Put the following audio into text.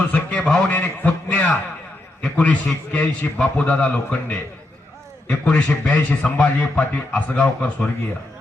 सख्खे भाऊ आणि एक पुतण्या. 1981 बापूदादा लोखंडे, 1982 संभाजी पाटील आसगावकर स्वर्गीय.